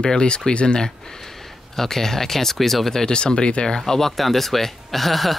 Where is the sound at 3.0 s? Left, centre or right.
Left.